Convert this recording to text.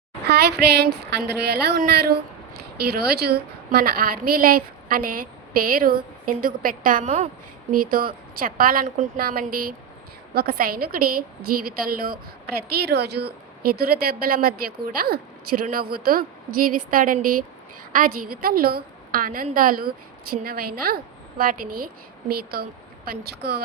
Hi friends, అందరూ ఎలా ఉన్నారు? ఈరోజు మన ఆర్మీ లైఫ్ అనే పేరు ఎందుకు పెట్టామో మీతో చెప్పాలనుకుంటున్నామండి. ఒక సైనికుడి జీవితంలో ప్రతిరోజు ఎదురు దెబ్బల మధ్య కూడా చిరునవ్వుతో జీవిస్తాడండి. ఆ జీవితంలో ఆనందాలు చిన్నవైనా వాటిని మీతో పంచుకోవాలి.